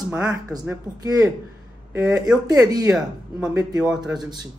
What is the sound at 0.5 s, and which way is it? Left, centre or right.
Speech, centre.